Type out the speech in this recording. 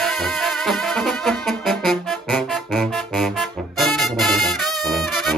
(no speech)